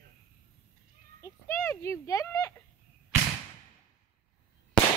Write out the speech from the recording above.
It scared you, didn't it?